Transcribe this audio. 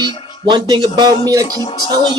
One thing about me, I keep telling you.